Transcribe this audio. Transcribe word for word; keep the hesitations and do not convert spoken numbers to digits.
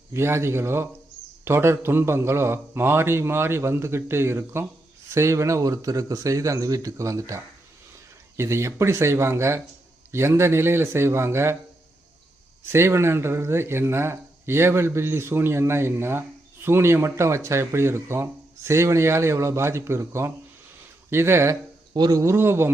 வியாதிகளோ தொடர் துன்பங்களோ மாறி மாறி வந்துக்கிட்டே இருக்கும். செய்வன ஒருத்தருக்கு செய்து அந்த வீட்டுக்கு வந்துட்டா இதை எப்படி செய்வாங்க, எந்த நிலையில் செய்வாங்க, செய்வனன்றது என்ன, ஏவல் பில்லி சூனியன்னா என்ன, சூனியம் மட்டும் வச்சா எப்படி இருக்கும், செய்வனையால் எவ்வளோ பாதிப்பு இருக்கும், இதை ஒரு உருவ பொம்மை.